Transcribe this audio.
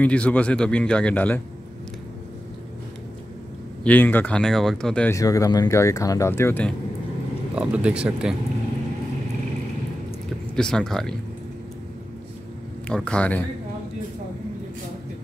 थी सुबह से, तो अभी इनके आगे डाला है। ये इनका खाने का वक्त होता है, इसी वक्त हम इनके आगे खाना डालते होते हैं। तो आप लोग देख सकते हैं कि किस तरह खा रही हैं और खा रहे हैं।